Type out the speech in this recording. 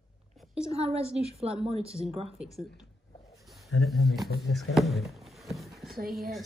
Isn't high resolution for like monitors and graphics? I don't know, mate, but let's get on with it. So yeah,